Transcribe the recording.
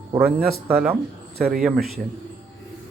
കുറഞ്ഞ സ്ഥലം, ചെറിയ മെഷീൻ.